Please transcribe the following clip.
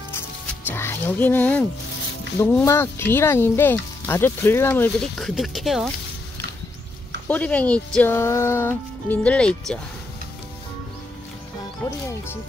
자, 여기는 농막 뒤란인데 아주 들나물들이 그득해요. 뽀리뱅이 있죠. 민들레 있죠. 아, 뽀리뱅이 진짜.